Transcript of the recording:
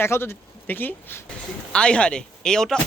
দেখাও তো দেখি। আই হারে, এই ওটা।